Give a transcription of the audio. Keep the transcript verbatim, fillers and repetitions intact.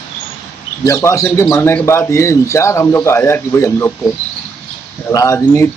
व्यापार संघ के मरने के बाद ये विचार हम लोग का आया कि भाई हम लोग को राजनीति।